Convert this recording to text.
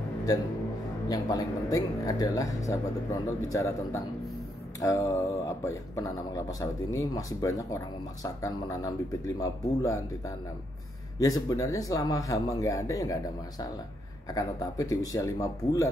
Dan yang paling penting adalah sahabat Brondol bicara tentang penanaman kelapa sawit ini, masih banyak orang memaksakan menanam bibit 5 bulan ditanam. Ya sebenarnya selama hama nggak ada ya nggak ada masalah. Akan tetapi di usia 5 bulan